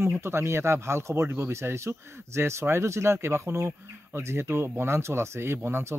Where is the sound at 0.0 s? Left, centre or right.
Right.